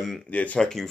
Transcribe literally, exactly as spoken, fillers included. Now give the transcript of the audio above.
The attacking